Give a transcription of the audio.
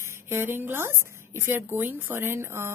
Hearing loss, if you are going for an